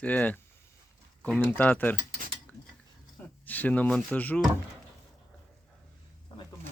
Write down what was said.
Це коментатор шиномонтажу.